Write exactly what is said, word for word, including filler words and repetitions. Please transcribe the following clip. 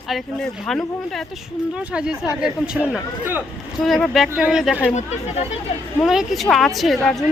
আর এখানে ভানু ভবনটা এত সুন্দর সাজিয়েছে, আগে এরকম ছিল না। চলো একবার ব্যাক ক্যামেরা দেখাই, মনে হয় কিছু আছে তার জন্য।